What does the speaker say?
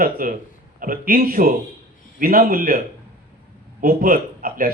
आपलं 3 शो विनामूल्य मोफत आपल्या.